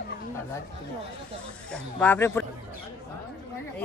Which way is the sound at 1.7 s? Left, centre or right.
Centre.